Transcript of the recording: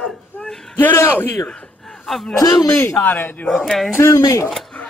Get out here. To me. Shot at you, okay? To me.